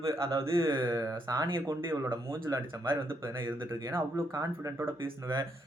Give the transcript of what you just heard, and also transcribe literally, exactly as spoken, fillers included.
அதாவது சாணிய கொண்டு இவளோட மூஞ்சில அடிச்ச மாரி வந்து பார்த்தீங்கன்னா இருந்துட்டு இருக்கு. ஏன்னா அவ்ளோ கான்ஃபிடென்ட்டோட பேசினவ.